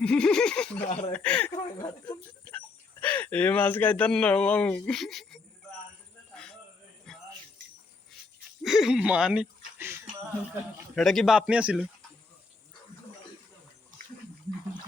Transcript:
এই মাছ খাইতাম না মামু। মানে এটা কি বাপ নিয়ে ছিল?